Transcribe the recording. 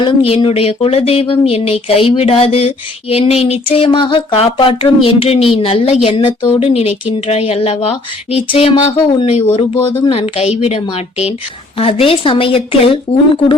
என்னுடைய குலதெய்வம் என்னை கைவிடாது, என்னை நிச்சயமாக காப்பாற்றும் என்று நீ நல்ல எண்ணத்தோடு நினைக்கின்றாய் அல்லவா? நிச்சயமாக உன்னை ஒருபோதும் நான் கைவிட மாட்டேன். அதே சமயத்தில் உன்